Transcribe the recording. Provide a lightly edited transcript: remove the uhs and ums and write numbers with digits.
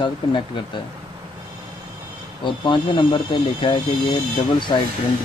साथ कनेक्ट करता है। और पाँचवें नंबर पे लिखा है कि ये double side print.